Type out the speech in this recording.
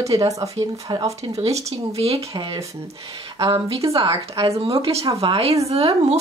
Dir das auf jeden Fall auf den richtigen Weg helfen. Wie gesagt, also möglicherweise